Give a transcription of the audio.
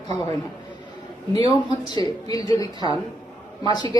খাওয়া হয় না। নিয়ম হচ্ছে পিল যদি খান মাসিকের।